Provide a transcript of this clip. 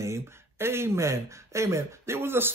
Name. Amen. Amen. There was a